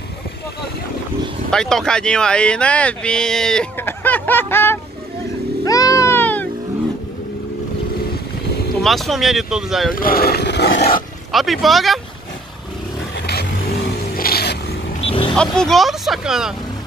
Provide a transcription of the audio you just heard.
Tá intocadinho aí, né, Vini? O mais fominha de todos aí, o Juarez. Ó a pipoca. Ó pro gordo, sacana.